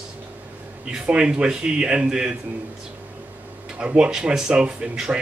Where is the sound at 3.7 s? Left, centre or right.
Centre.